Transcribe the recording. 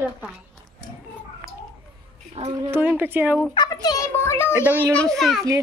तू इन पे चिहाऊ एकदम लुड़ूस से इसलिए।